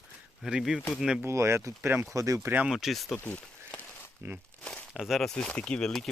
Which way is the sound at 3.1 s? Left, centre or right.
Left.